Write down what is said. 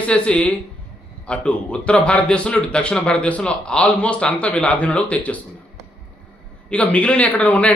చేసేసి అటు ఉత్తర భారతదేశంలో ఇటు దక్షిణ భారతదేశంలో ఆల్మోస్ట్ అంతా వీళ్ళ ఆధీనంలోకి తెచ్చేసుకున్నారు. ఇక మిగిలిన ఎక్కడైనా ఉన్నాయంటే